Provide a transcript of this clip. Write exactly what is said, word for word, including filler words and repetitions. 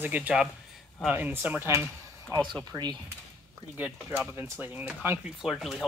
A good job uh, in the summertime. Also pretty, pretty good job of insulating. The concrete floors really help.